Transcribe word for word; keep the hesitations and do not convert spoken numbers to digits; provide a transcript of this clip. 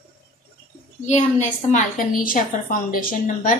ये हमने इस्तेमाल करनी शेफर फाउंडेशन नंबर।